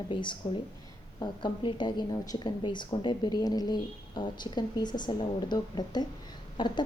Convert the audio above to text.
ಬೇಯಿಸ್ಕೊಳ್ಳಿ. ಕಂಪ್ಲೀಟಾಗಿ ನಾವು chicken ಬೇಯಿಸ್ಕೊಂಡ್ರೆ ಬಿರಿಯಾನಿಲಿ chicken pieces ಎಲ್ಲ ಒಡೆದೋಗ್ಬಿಡುತ್ತೆ. ಅರ್ಧ.